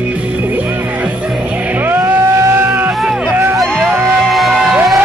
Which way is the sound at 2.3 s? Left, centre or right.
Right.